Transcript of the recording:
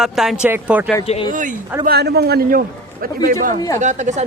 Time check, 4:38. Ano bang ano nyo? Ba't iba-iba? Taga saan?